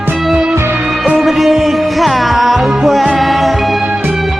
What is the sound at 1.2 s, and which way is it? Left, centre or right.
Music, centre.